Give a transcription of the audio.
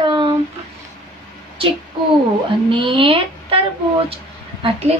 ચીકુ અને તરબૂચ. આટલી.